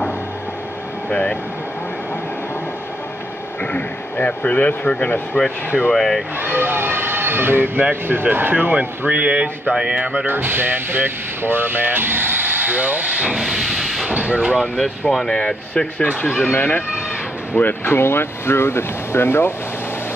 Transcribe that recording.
Okay. After this, we're going to switch to a, I believe next is a 2 3/8 diameter Sandvik Coromant drill. We're going to run this one at 6 inches a minute with coolant through the spindle.